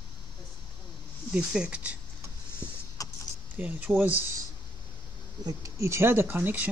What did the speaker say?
Defect. Yeah, it was like it had a connection.